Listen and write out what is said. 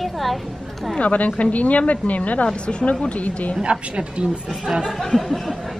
Ja, aber dann können die ihn ja mitnehmen, ne? Da hattest du schon eine gute Idee. Ein Abschleppdienst ist das.